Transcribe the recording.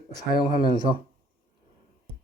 사용하면서.